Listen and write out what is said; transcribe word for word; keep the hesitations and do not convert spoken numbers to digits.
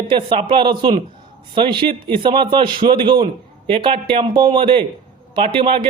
येथे सापळा रचून संशयित इसमाचा शोध घेऊन एका टेम्पोमध्ये पाठीमागे.